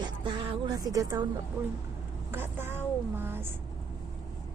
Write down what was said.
Nggak tahu lah, 3 tahun nggak pulang. Nggak tahu, Mas.